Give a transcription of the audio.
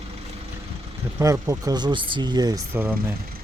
Тепер покажу з цієї сторони.